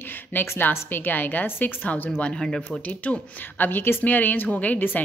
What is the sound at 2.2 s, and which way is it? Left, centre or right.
A woman's voice, centre.